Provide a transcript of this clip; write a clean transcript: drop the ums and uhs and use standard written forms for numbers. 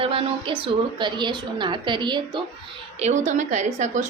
કરવાનું કે શું કરીએ, શું ના કરીએ, તો એવું તમે કરી શકો છો.